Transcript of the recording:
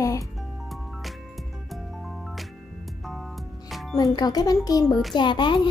Mình còn cái bánh kem bự chà bá như.